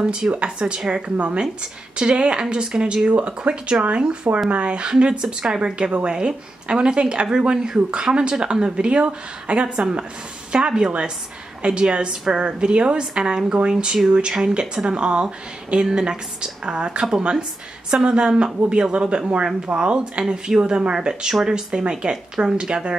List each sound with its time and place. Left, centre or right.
0.0 s speech: right
0.7 s a woman's voice: centre
21.1 s speech: centre